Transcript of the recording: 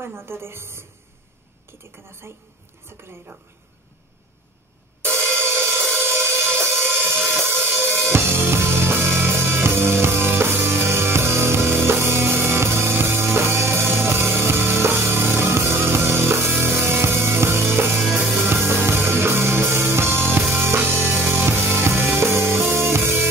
の歌です。聴いてください。桜色。